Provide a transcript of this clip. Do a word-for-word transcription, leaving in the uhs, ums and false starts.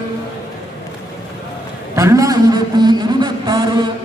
തൊള്ളായിരത്തി ഇരുപത്തി ആറ്.